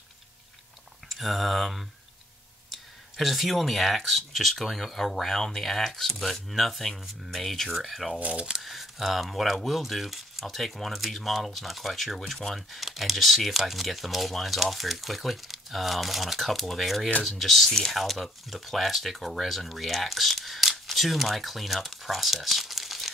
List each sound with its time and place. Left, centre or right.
1.0 s speech: centre
8.2 s speech: right
8.6 s speech: centre